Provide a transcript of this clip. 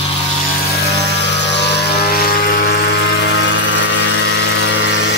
(no speech)